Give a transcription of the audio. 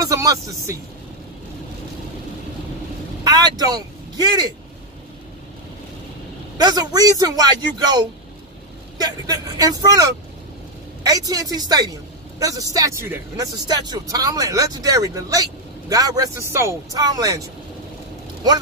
As a mustard seed. I don't get it. There's a reason why you go in front of AT&T Stadium. There's a statue there, and that's a statue of Tom Landry, legendary, the late, God rest his soul, Tom Landry. One of